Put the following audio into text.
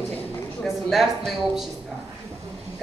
Государства и общества.